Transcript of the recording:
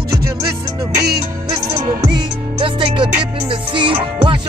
Just listen to me, listen to me. Let's take a dip in the sea. Wash.